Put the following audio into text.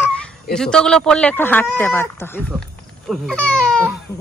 জুতোগুলো পরলে একটু হাঁটতে পারতো।